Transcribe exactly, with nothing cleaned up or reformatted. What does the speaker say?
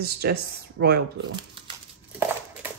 It's just royal blue.